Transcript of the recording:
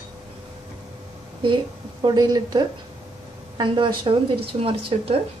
ഈ പൊടിയിലിട്ട് രണ്ട് വശവും തിരിച്ചു മറിച്ചിട്ട്.